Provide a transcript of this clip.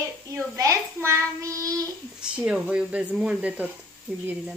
Iubesc, mami! Și eu vă iubesc mult de tot, iubirile.